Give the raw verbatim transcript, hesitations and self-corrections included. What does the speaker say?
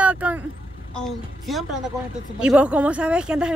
Con... Oh, siempre anda con este. ¿Y vos cómo sabes que andas?